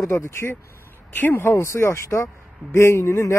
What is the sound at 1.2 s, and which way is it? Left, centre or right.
Speech, left.